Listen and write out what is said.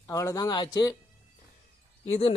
அவ்வளோதாங்க ஆச்சு. இது.